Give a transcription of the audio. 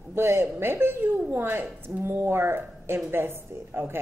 But maybe you want more invested, okay?